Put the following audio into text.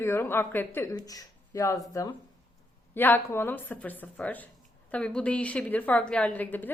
Görüyorum. Akrep'te 3 yazdım. Yelkovanım 0 0. Tabii bu değişebilir. Farklı yerlere gidebilir.